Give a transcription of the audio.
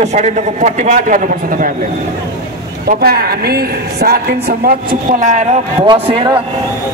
षड्यन्त्रको प्रतिवाद गर्नुपर्छ। तपाईहरुले हामी 7 दिनसम्म चुप्प लाएर बसेर।